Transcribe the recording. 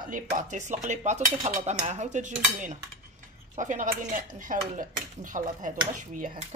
Les pâtes، تيسلق les pâtes وتيخلطها معاها وتتجي زوينة. صافي أنا غادي نحاول نخلط هادو غير شوية هكا.